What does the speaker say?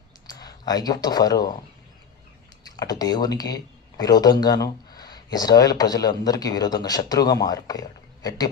ఐగుప్తు ఫరో అటు దేవునికి విరోధంగాను ఇజ్రాయెల్ ప్రజలందరికీ విరోధంగా శత్రువుగా మారిపోయాడు. ఎట్టి.